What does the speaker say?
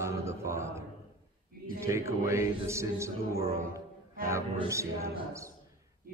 Of the Father. You take away the sins of the world, have mercy on us.